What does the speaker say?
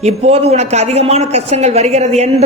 இப்போது உனக்கு அதிகமான கஷ்டங்கள் வருகிறது.